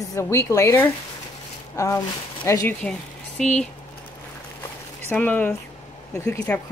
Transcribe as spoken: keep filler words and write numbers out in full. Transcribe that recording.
This is a week later. Um, as you can see, some of the cookies have